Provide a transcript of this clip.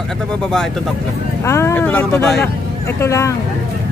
Ito ba babae? Ito tatlo. Ah, ito lang ang babae. Ito lang.